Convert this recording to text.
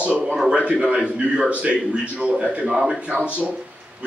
Also want to recognize New York State Regional Economic Council.